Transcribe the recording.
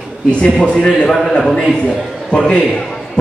Y si es posible elevarla a la ponencia. ¿Por qué?